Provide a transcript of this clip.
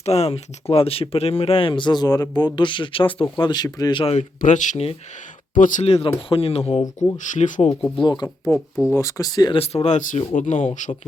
Ставимо вкладиші, переміряємо зазори, бо дуже часто вкладиші приїжджають брачні. По циліндрам хонінговку, шліфовку блока по плоскості, реставрацію одного шатуна.